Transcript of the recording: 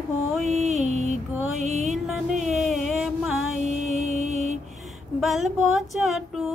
होई गइलन ए माई, बाल बचटू।